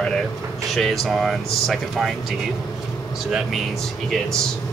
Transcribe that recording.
Friday. Skjei's on second line D, so that means he gets